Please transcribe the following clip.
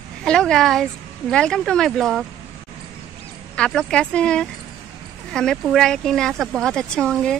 Hello guys, welcome to my blog. आप लोग कैसे हैं? हमें पूरा यकीन है आप सब बहुत अच्छे होंगे।